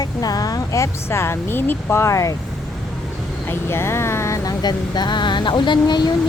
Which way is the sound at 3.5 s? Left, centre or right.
Left.